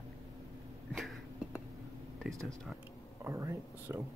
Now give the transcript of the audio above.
Taste test time. Alright, so.